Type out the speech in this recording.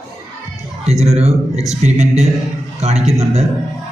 ടീച്ചറൊരു experiment കാണിക്കുന്നുണ്ട്.